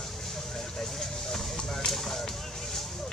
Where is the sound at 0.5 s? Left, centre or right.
Centre.